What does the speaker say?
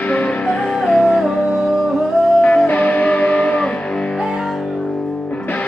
Oh, oh, oh, oh.